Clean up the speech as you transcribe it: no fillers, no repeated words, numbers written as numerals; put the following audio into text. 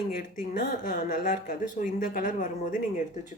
நீங்கள் எடுத்தீங்கன்னா நல்லா இருக்காது. ஸோ இந்த கலர் வரும்போது நீங்கள் எடுத்து வச்சுக்கோங்க.